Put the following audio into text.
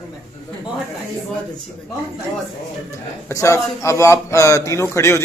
बहुत बहुत अच्छी, बहुत। अच्छा, अब आप तीनों खड़े हो।